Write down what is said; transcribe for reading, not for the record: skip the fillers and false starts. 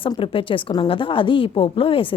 Prepare చేసుకున్నాం కదా, అది ఈ పోపులో వేసే.